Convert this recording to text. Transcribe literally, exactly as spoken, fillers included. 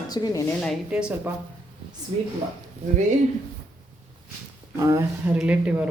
Actually ನೆನ್ನೆ ನೈಟೇ ಸ್ವಲ್ಪ sweet ಮಾಡಿದ್ವಿ. ರಿಲೇಟಿವ್ ಅವರು.